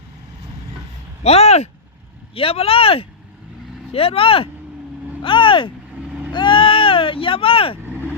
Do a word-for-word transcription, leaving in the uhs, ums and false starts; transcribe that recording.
มาเหยียบมาเลย เฉียดมา ไป เอ้ยเหยียบมา